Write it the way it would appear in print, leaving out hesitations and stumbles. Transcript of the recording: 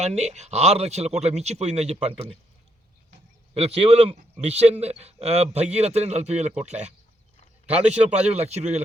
6 లక్షల కోట్ల మించిపోయిందని చెప్పి అంటున్నాయి. వీళ్ళు కేవలం మిషన్ భగీరథని 40,000 కోట్ల, కాళేశ్వరం ప్రాజెక్టు 1,20,000.